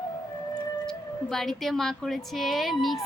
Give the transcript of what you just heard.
বাড়িতে মা করেছে মিক্স।